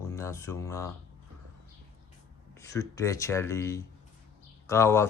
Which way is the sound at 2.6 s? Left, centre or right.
Centre.